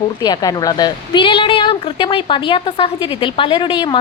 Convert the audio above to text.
പൂർത്തിയാക്കാനുള്ളത്. വിരലടയാളം കൃത്യമായി പതിയാത്ത സാഹചര്യത്തിൽ പലരുടെയും